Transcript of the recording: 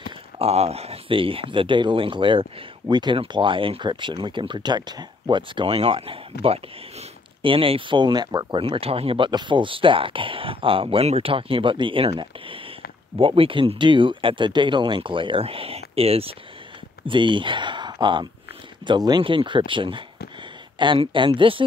The data link layer, we can apply encryption. We can protect what's going on. But in a full network, when we're talking about the full stack, when we're talking about the internet, what we can do at the data link layer is the link encryption. And this